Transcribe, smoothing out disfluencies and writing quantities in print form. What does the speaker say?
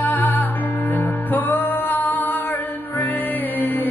In the pouring rain.